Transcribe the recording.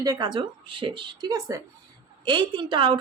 কাজও শেষ, ঠিক আছে? এই তিনটা আউট।